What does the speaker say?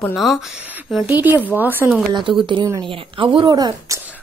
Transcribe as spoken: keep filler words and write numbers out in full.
அப்படின்னா, நம்ம டிடிஎஃப் வாசன் உங்கள் எல்லாத்துக்கும் தெரியும்னு நினைக்கிறேன். அவரோட.